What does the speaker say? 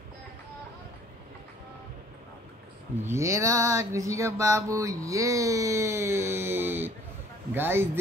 ये रहा खुशी का बाबू, ये गाइस।